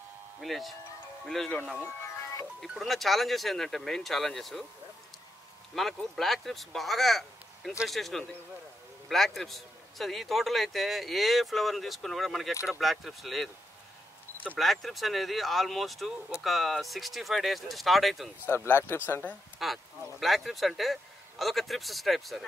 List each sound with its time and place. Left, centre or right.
0.4 s a man's voice: centre
2.8 s a man's voice: centre
5.8 s a man's voice: centre
14.3 s a sound: left
14.6 s a man's voice: centre
18.5 s speech: left
19.6 s a man's voice: centre